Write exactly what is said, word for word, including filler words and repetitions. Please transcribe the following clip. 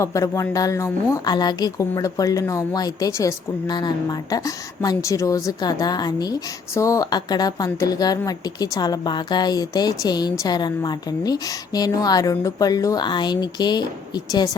కొబ్బరి బొండాల నోము అలాగే గుమ్మడి పళ్ళు నోము అయితే చేసుకుంటున్నాను అనమాట, మంచి రోజు కదా అని. సో అక్కడ పంతులు గారు మట్టికి చాలా బాగా అయితే చేయించారనమాట అండి. నేను ఆ రెండు పళ్ళు ఆయనకే ఇచ్చేసాను.